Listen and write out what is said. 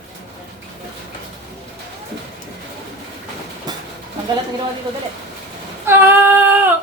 Tanggal lahat ng ginawa dito, dali. Ah!